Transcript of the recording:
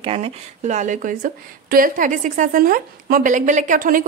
সেইকাৰণে লৰালৰি কৰিছোঁ। 1236 আছে নহয়, মই বেলেগ বেলেগকৈ অথনি।